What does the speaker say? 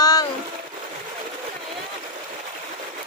ง